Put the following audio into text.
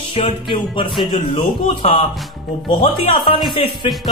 Shirt के ऊपर से जो लोगो था वो बहुत ही आसानी से इस ट्रिक।